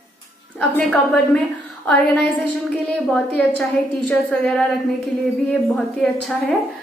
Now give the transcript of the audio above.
अपने कपबोर्ड में ऑर्गेनाइजेशन के लिए बहुत ही अच्छा है, टी शर्ट्स वगैरह रखने के लिए भी ये बहुत ही अच्छा है।